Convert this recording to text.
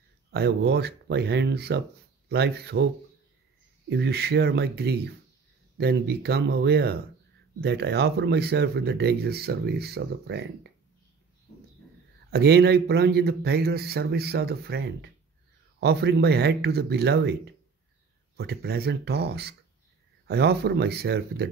I have washed my hands of life's hope. If you share my grief, then become aware that I offer myself in the dangerous service of the friend. Again I plunge in the perilous service of the friend, offering my head to the beloved. What a pleasant task! I offer myself in the